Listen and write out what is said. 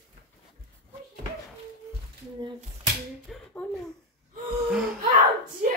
Next year. Oh no. How dare